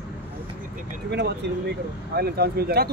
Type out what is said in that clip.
क्यों मैंने बात सीरियस नहीं करो, आगे चांस मिल जाएगा।